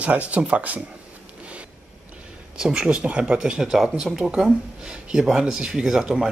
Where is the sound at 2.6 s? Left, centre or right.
Centre.